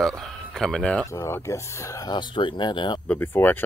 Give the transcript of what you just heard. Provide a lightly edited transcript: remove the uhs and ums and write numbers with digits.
Coming out, so I guess I'll straighten that out. But before I try